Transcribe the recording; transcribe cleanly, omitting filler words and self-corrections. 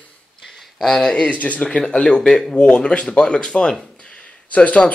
And it is just looking a little bit worn. The rest of the bike looks fine. So it's time